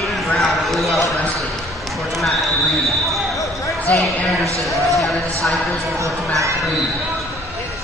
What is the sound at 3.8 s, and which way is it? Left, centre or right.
Basketball bounce, left.